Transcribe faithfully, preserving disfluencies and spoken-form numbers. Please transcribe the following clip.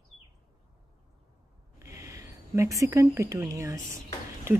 Mexican petunias. To